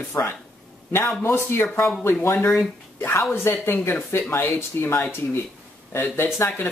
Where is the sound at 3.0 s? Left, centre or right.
Left.